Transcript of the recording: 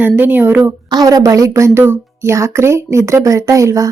ನಂದಿನಿಯವರು ಅವರ ಬಳಿಗ್ ಬಂದು, ಯಾಕ್ರಿ ನಿದ್ರೆ ಬರ್ತಾ ಇಲ್ವಾ?